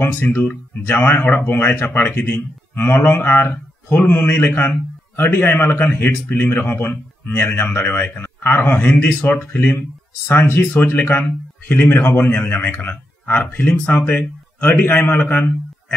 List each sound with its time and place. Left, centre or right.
0.0 s speech: left